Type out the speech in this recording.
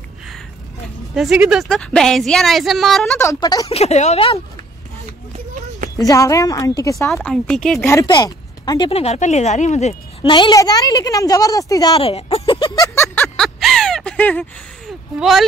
जैसे कि दोस्तों भैंसिया ना ऐसे मारो ना तो पटक गए हो। जा रहे हैं हम आंटी के साथ, आंटी के घर पे। आंटी अपने घर पे ले जा रही है मुझे, नहीं ले जा रही लेकिन हम जबरदस्ती जा रहे हैं। बोल।